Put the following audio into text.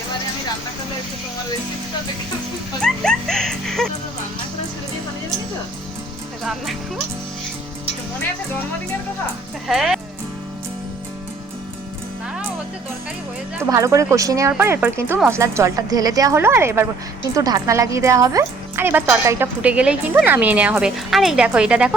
এবারে আমি রান্না করলে একটু তোমার রেসিপিটা দেখে রান্না করে ছেড়ে দিয়ে পালিয়ে যাবে তো? রান্না মনে আছে জন্মদিনের কথা? হ্যাঁ, না হচ্ছে তরকারি হয়ে যায়। তো ভালো করে কষিয়ে নেওয়ার পর এরপর কিন্তু মশলার জলটা ঢেলে দেওয়া হলো। আর এবার কিন্তু ঢাকনা লাগিয়ে দেওয়া হবে। আর এবার তরকারিটা ফুটে গেলেই কিন্তু নামিয়ে নেওয়া হবে। আর এই দেখো, এটা দেখো।